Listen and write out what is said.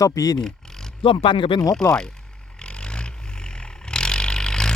ต่อปีนี่ รวมปั่นก็เป็น600